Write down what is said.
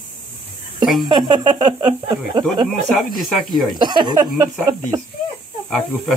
Todo mundo sabe disso aqui, ó. Todo mundo sabe disso. Aqui o